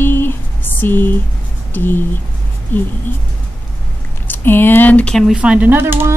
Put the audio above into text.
C, D, E. And can we find another one?